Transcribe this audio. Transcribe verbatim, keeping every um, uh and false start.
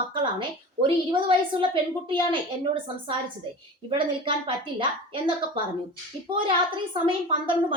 മക്കളാണ്. ഒരു ഇരുപത് വയസ്സുള്ള പെൺകുട്ടിയാണ് എന്നോട് സംസാരിച്ചത്. ഇവിടെ നിൽക്കാൻ പറ്റില്ല എന്നൊക്കെ പറഞ്ഞു. ഇപ്പോൾ രാത്രി സമയം പന്ത്രണ്ട്.